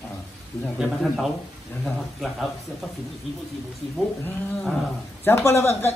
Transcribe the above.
Yang mana tahu? Lah, siapa sibuk, sibuk, sibuk, sibuk. Siapa lah angkat.